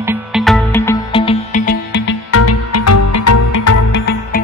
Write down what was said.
(no speech)